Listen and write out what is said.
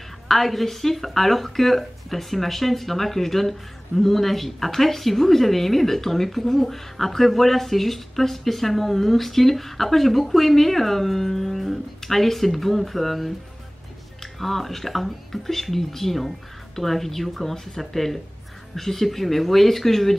Agressif, alors que bah, c'est ma chaîne, c'est normal que je donne mon avis. Après, si vous, vous avez aimé, bah, tant mieux pour vous. Après, voilà, c'est juste pas spécialement mon style. Après, j'ai beaucoup aimé allez, cette bombe. En plus, je l'ai dit hein, dans la vidéo comment ça s'appelle. Je sais plus, mais vous voyez ce que je veux dire.